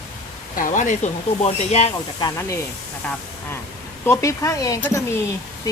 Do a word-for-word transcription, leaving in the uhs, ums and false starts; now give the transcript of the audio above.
แต่ว่าในส่วนของตัวบนจะแยกออกจากกันนั่นเองนะครับอ่าตัวปิ๊บข้างเองก็จะมี